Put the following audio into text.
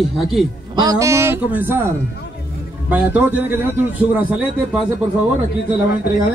Aquí. Vaya, vamos a comenzar. Vaya, todos tienen que tener su brazalete. Pase, por favor. Aquí se la va a entregar.